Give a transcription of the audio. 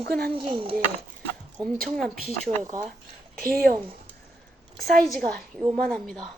목은 한 개인데 엄청난 비주얼과 대형 사이즈가 요만합니다.